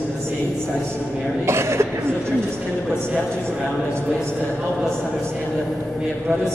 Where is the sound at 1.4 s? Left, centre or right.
Right.